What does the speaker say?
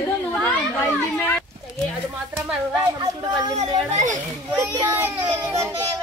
അത് മാത്രമല്ല, നമുക്കിവിടെ വല്യമ്മയുടെ.